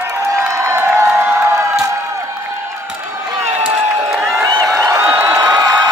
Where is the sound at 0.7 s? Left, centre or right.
Right.